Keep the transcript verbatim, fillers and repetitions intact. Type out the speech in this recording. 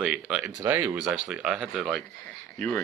Like, and today it was actually, I had to like, you were.